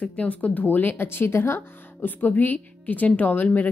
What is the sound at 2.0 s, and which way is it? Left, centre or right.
Speech, left.